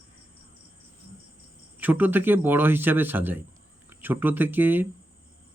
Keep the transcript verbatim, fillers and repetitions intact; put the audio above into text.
ছোট থেকে বড় হিসাবে সাজাই, ছোট থেকে।